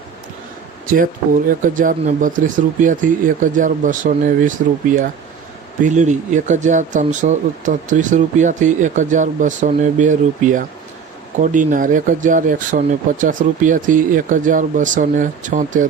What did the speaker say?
જેતપુર 1032 રૂપિયાથી 1220 રૂપિયા. ભીલડી 1330 રૂપિયાથી 1202 રૂપિયા. કોડીનાર 1150 રૂપિયાથી 1276.